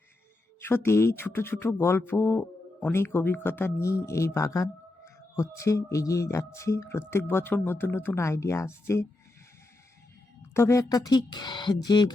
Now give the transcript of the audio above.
সত্যি এই ছোট ছোট গল্প, অনেক অভিজ্ঞতা নিয়েই এই বাগান হচ্ছে, এগিয়ে যাচ্ছে। প্রত্যেক বছর নতুন নতুন আইডিয়া আসছে। তবে একটা ঠিক যে।